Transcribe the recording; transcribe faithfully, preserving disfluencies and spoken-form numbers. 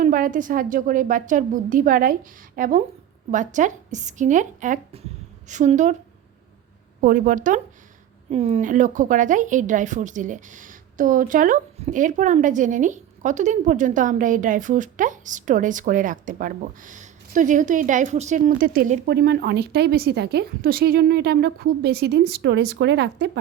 বাড়াতে সাহায্য করে, বাচ্চার বুদ্ধি বাড়ায় এবং বাচ্চার স্কিনের এক সুন্দর পরিবর্তন লক্ষ্য করা যায় এই ড্রাই ফ্রুটস দিলে। তো চলো, এরপর আমরা জেনে নিই কতদিন পর্যন্ত আমরা এই ড্রাই ফ্রুটসটা স্টোরেজ করে রাখতে পারবো। তো যেহেতু এই ড্রাই ফ্রুটসের মধ্যে তেলের পরিমাণ অনেকটাই বেশি থাকে, তো সেই জন্য এটা আমরা খুব বেশি দিন স্টোরেজ করে রাখতে পারি।